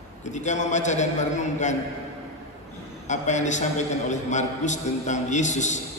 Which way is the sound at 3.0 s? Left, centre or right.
Left.